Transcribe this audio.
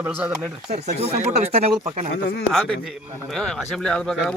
ಬೆಳೆಸಾದ್ರ ನಡ್ರಿ. ಸರ್, ಸಚಿವ ಸಂಪುಟ ವಿಸ್ತರಣೆ ಆಗೋದು ಪಕ್ಕನ? ಆಗ್ತೈತಿ, ಅಸೆಂಬ್ಲಿ ಆದ್ಬೇಕು.